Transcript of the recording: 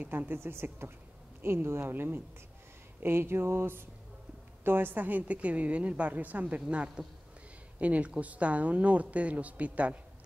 Habitantes del sector, indudablemente. Ellos, toda esta gente que vive en el barrio San Bernardo, en el costado norte del hospital,